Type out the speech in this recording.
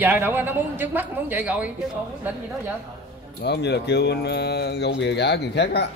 Giờ đâu nó muốn trước mắt muốn vậy rồi chứ còn quyết định gì đó giờ. Đó như là kêu gâu ghìa gả người khác á.